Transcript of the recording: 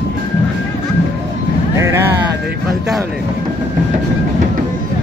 Qué grande, infaltable.